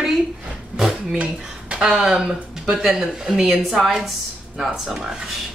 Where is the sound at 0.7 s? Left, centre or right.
Centre.